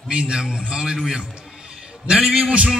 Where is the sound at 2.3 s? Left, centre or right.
Right.